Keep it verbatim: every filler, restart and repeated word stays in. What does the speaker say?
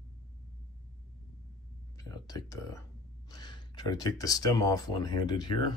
I'll take the, try to take the stem off one-handed here.